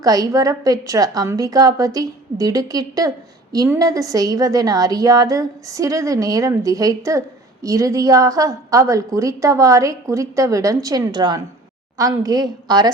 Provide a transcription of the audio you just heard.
கைவரப் பெற்ற அம்பிகாபதி திடுக்கிட்டு இன்னது செய்வதென அறியாது சிறிது நேரம் திகைத்து இறுதியாக அவள் குறித்தவாறே குறித்தவிடஞ் சென்றான். அங்கே.